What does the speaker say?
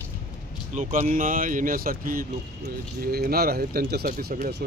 लोकांना येण्यासाठी, लोक जे येणार आहेत त्यांच्यासाठी सगळ्या सोयी.